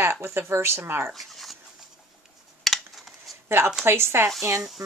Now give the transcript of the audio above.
With the Versamark. Then I'll place that in